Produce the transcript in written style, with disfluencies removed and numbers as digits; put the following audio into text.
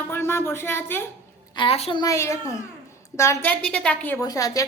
নকল মা বসে আছে, আর আসল মা এই দেখুন দরজার দিকে তাকিয়ে বসে আছে।